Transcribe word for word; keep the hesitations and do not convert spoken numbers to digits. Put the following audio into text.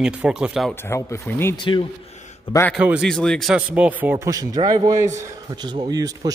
Get the forklift out to help if we need to. The backhoe is easily accessible for pushing driveways, which is what we use to push.